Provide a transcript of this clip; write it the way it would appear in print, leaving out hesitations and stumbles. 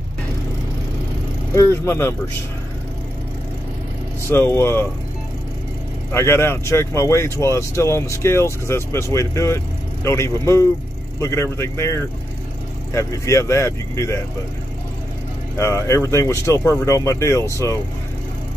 Here's my numbers. So I got out and checked my weights while I was still on the scales, because that's the best way to do it. Don't even move. Look at everything there. If you have the app, you can do that. But everything was still perfect on my deal, so.